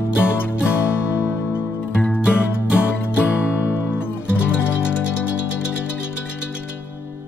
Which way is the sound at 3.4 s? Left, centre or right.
Left.